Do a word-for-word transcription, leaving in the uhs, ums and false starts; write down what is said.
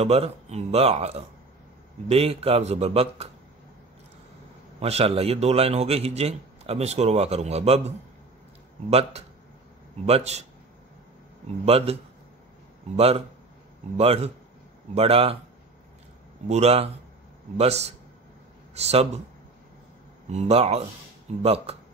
ज़बर बा, बे काफ ज़बर बक। माशाअल्लाह, ये दो लाइन हो गई हिज्जे। अब मैं इसको रवा करूँगा। बब, बत, बच, बद, बर, बढ़, बड़ा, बुरा, बस, सब, बा, बक।